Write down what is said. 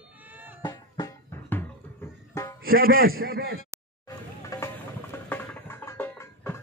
شاباش.